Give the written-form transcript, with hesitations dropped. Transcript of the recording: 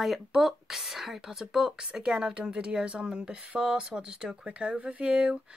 My books, Harry Potter books, again I've done videos on them before, so I'll just do a quick overview.